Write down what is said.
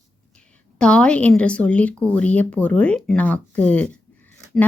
தாள் என்ற சொல்லிற்கு உரிய பொருள் நாக்கு.